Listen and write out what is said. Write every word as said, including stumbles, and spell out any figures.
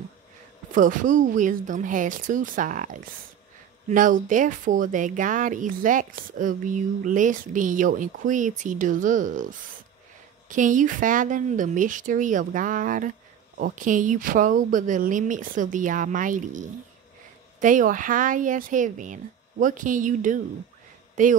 For true wisdom has two sides. Know therefore that God exacts of you less than your iniquity deserves. Can you fathom the mystery of God, or can you probe the limits of the Almighty? They are high as heaven. What can you do? They